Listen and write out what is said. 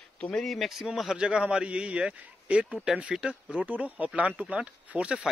तो मेरी मैक्सिमम हर जगह हमारी यही है 8 to 10 feet row to row और plant to plant 4 से 5।